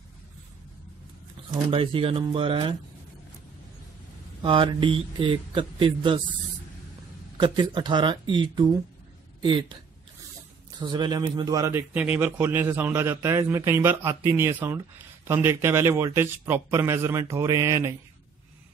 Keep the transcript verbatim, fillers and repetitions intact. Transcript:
Sound IC का number है R D A इकतीस दस इकतीस अठारह ई टू एट। सबसे पहले हम इसमें दोबारा देखते हैं, कई बार खोलने से साउंड आ जाता है, इसमें कई बार आती नहीं है साउंड। तो हम देखते हैं पहले voltage proper measurement हो रहे हैं या नहीं।